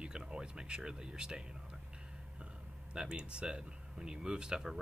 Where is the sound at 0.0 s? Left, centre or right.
Centre.